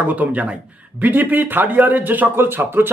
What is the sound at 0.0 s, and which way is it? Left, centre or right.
Speech, right.